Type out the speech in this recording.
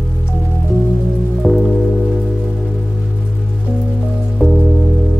(no speech)